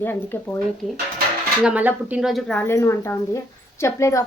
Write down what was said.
అందుకే పోయేకి. ఇంకా మళ్ళీ పుట్టినరోజుకి రాలేను అంటా ఉంది. చెప్పలేదు.